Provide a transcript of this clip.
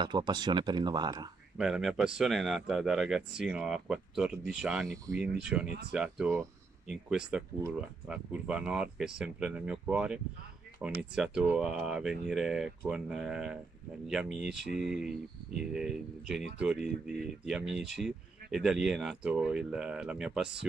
La tua passione per il Novara? Beh, la mia passione è nata da ragazzino, a 14 anni, 15, ho iniziato in questa curva, la curva nord, che è sempre nel mio cuore. Ho iniziato a venire con gli amici, i genitori di amici, e da lì è nato la mia passione.